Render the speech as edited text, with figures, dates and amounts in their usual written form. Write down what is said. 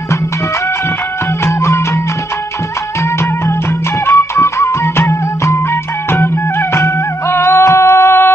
ओ।